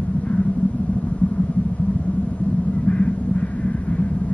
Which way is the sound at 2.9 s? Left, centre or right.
Left.